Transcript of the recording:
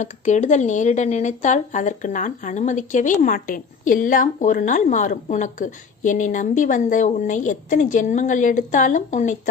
உனக்கு கெடுதல் நேரிட நினைத்தால் அதற்கு நான் அனுமதிக்கவே மாட்டேன். எல்லாம் ஒரு நாள் மாறும். உனக்கு என்னை நம்பி வந்த உன்னை எத்தனை ஜென்மங்கள் எடுத்தாலும் உன்னை